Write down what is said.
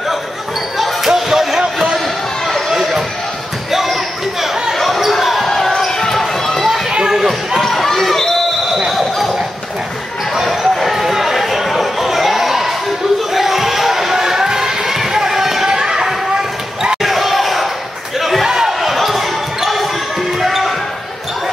Help, Jordan, help, Jordan. There you go. Go, go, go. Pass, pass, pass.